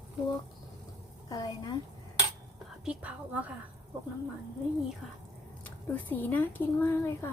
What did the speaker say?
พวก อะไรนะ พริกเผาอะค่ะ พวกน้ำมันไม่มีค่ะ ดูสีน่ากินมากเลยค่ะ